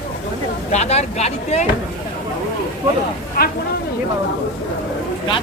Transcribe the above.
দাদার গাড়িতে।